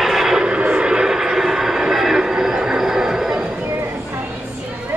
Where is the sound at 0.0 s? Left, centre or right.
Centre.